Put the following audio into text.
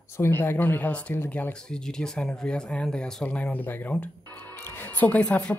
So in the background we have still the Galaxy, GTA San Andreas and the Asphalt 9 on the background. So guys, after